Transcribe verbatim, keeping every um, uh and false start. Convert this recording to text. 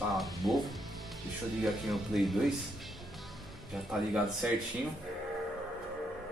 Tá novo. Deixa eu ligar aqui meu Play dois. Já tá ligado certinho.